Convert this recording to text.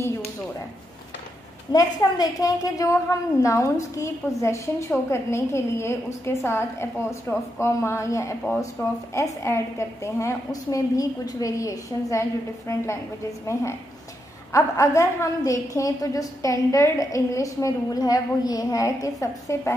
Use हो रहा है। नेक्स्ट हम देखें कि जो हम नाउन्स की पोजेशन शो करने के लिए उसके साथ एपोस्ट्रोफ कॉमा या apostrophe S add करते हैं, उसमें भी कुछ वेरिएशंस हैं जो डिफरेंट लैंग्वेजेस में हैं। अब अगर हम देखें तो जो स्टैंडर्ड इंग्लिश में रूल है वो ये है कि सबसे पहले